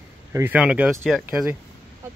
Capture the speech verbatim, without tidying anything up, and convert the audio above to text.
Have you found a ghost yet, Kezzy?